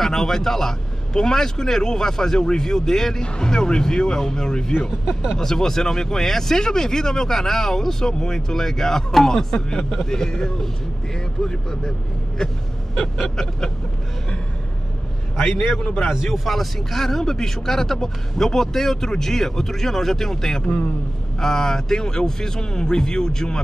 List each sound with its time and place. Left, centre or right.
0.0 s speech: centre
13.2 s speech: centre
16.1 s speech: centre
20.6 s a man's voice: left
21.4 s speech: centre